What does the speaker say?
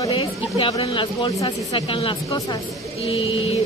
Y te abren las bolsas y sacan las cosas. Y